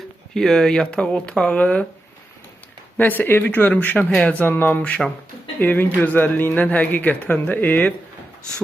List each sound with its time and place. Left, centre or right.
0.3 s speech: centre
3.0 s speech: left